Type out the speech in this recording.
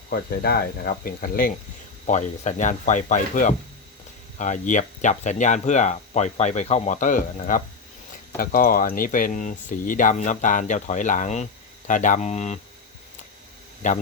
ก็ใช้ได้นะครับ เป็นคันเร่งปล่อยสัญญาณไฟไปเพื่อ เหยียบจับสัญญาณเพื่อปล่อยไฟไปเข้ามอเตอร์นะครับ แล้วก็อันนี้เป็นสีดำน้ำตาลจะถอยหลัง ถ้าดำ ดำ